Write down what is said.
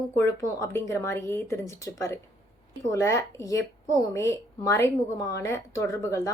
குழப்பம் அப்படிங்கிற மாதிரியே தெரிஞ்சிட்டு இருப்பாரு. போல எப்பவுமே மறைமுகமான தொடர்புகள் தான்.